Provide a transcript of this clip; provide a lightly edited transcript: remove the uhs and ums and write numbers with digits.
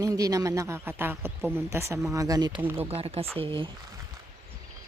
Hindi naman nakakatakot pumunta sa mga ganitong lugar kasi.